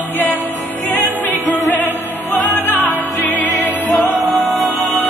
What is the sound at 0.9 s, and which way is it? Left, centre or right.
Music, left.